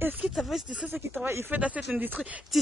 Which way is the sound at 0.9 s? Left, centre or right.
Right.